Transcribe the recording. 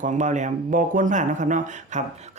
ของบ่าวแหลมบ่ควรพลาดเนาะครับเนาะครับ